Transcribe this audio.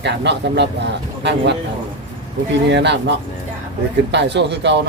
การเนาะสำหรับทางวัด หลวงพี่นิรนามเนาะ ได้ขึ้นป้ายโซ่คือเก่าเนาะ